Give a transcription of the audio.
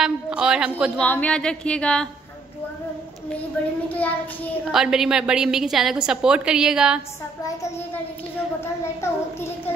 और हमको दुआओं में याद रखिएगा। मेरी बड़ी अम्मी को याद रखिएगा और मेरी बड़ी अम्मी के चैनल को सपोर्ट करिएगा, सब्सक्राइब करिएगा, नीचे जो बटन रहता है वो क्लिक।